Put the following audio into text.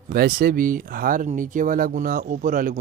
वैसे भी हर नीचे वाला गुनाह ऊपर वाले।